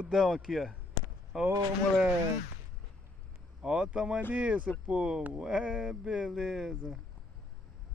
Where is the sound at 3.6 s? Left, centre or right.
Centre.